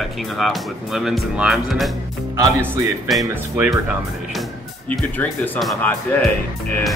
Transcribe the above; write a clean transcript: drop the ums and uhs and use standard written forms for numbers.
King of Hop with lemons and limes in it. Obviously a famous flavor combination. You could drink this on a hot day and